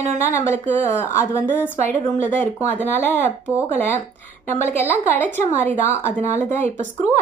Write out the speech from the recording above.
வேணும்னா நம்மளுக்கு அது வந்து ஸ்பைடர் ரூமில் தான் இருக்கும். அதனால் போகலை. நம்மளுக்கு எல்லாம் கிடைச்ச மாதிரி தான். அதனால தான் இப்போ ஸ்க்ரூ.